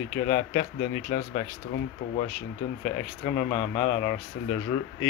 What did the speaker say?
C'est que la perte de Niklas Backstrom pour Washington fait extrêmement mal à leur style de jeu.